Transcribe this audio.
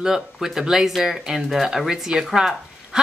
Look with the blazer and the Aritzia crop.